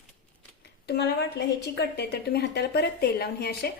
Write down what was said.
तुम्हाला वाटलं हे चिकटते तर तुम्ही हाताला परत तेल लावून हे असे.